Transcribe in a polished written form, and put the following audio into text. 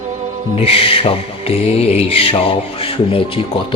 নিঃশব্দে এই সব শুনেছি কত।